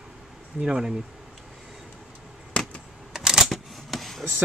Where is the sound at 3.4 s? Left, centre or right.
Centre.